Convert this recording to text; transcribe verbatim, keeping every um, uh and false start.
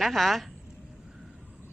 นะคะ